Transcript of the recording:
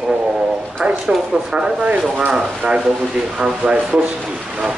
対象とされないのが外国人犯罪組織なん。